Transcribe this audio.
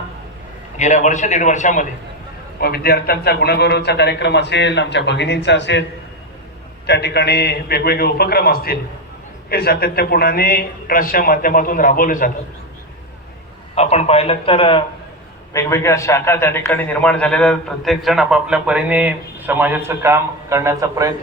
गेल्या वर्ष दीड वर्षामध्ये मग विद्यार्थ्यांचा गुणगौरवचा कार्यक्रम असेल, आमच्या भगिनींचा असेल, त्या ठिकाणी वेगवेगळे उपक्रम असतील, हे सातत्यपूर्णाने ट्रस्टच्या माध्यमातून राबवले जातात. आपण पाहिलं तर वेगवेगळ्या शाखा त्या ठिकाणी निर्माण झालेल्या आहेत. प्रत्येकजण आपापल्या परीने समाजाचं काम करण्याचा प्रयत्न.